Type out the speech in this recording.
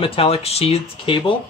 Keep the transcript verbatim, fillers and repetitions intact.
Metallic sheathed cable.